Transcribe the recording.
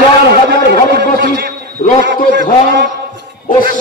হাজার হাজার ভারতবাসীর রক্ত, ঘাম ও।